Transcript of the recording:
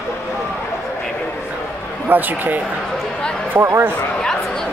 Maybe. What about you, Kate? What? Fort Worth? Yeah, absolutely.